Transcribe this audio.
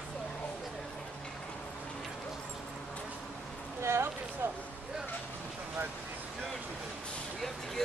Yeah, help yourself.